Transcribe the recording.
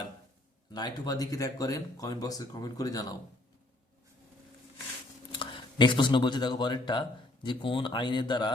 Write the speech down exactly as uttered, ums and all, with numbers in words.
Night উপাধিকে ত্যাগ করেন? Comment বক্সে কমেন্ট করে জানাও। নেক্সট প্রশ্ন বলছে দেখো পরেরটা, যে কোন আইনের দ্বারা।